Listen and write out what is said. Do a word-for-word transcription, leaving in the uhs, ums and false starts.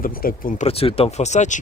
Там так вон працює там фасадчик.